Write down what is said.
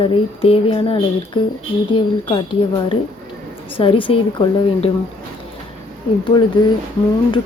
தேவையான அளவிற்கு வீடியோவில் காட்டியவாறு சரி செய்து கொள்ள வேண்டும். இப்பொழுது 3.